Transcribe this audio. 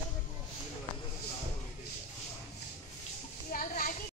ఇవాళ రాఖీ.